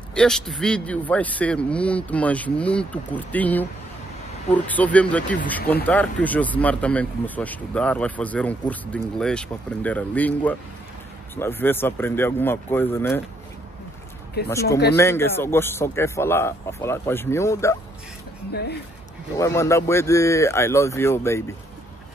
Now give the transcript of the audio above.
Este vídeo vai ser muito, mas muito curtinho, porque só viemos aqui vos contar que o Josimar também começou a estudar, vai fazer um curso de inglês para aprender a língua. Vai ver se aprender alguma coisa, né? Mas como ninguém só gosta, só quer falar, para falar com as miúdas, né? Então vai mandar bué de I love you, baby.